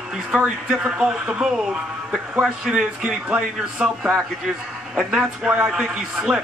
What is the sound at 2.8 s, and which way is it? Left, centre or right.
A man's voice, centre.